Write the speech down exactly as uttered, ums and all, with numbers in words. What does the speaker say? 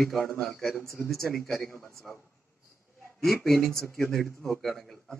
കാണുന്ന ആൾക്കാരും ശ്രദ്ധിച്ചാൽ ഈ കാര്യങ്ങൾ മനസ്സിലാവും. ഈ പെയിന്റിങ്സ് ഒക്കെ ഒന്ന് എടുത്തു നോക്കുകയാണെങ്കിൽ അത്.